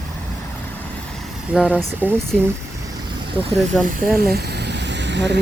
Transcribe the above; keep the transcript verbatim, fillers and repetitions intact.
Зараз осінь, то хризантеми гарні.